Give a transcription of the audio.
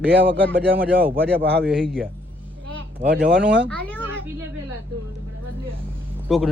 બે વખત બજારમાં જવા ઉભા રહ્યા, પાછા બેસી ગયા. હવે જવાનું હે. તો.